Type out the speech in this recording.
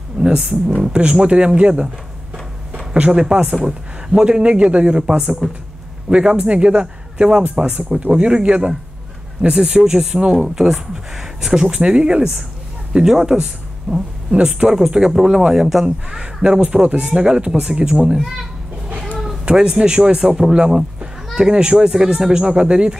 Nes prieš moterį jam gėda kažką tai pasakot. Moteriai negėda vyrui pasakot. Vaikams negėda tėvams pasakot, o vyrui gėda. Nes jis jaučiasi, nu, tada jis kažkoks nevykėlis, idiotas, nu, nesutvarko su tokia problema, jam ten neramus protas, jis negali to pasakyt žmonai. Tai va jis nešioja savo problemą. Tiek nešiojasi, kad jis nebežino, ką daryt.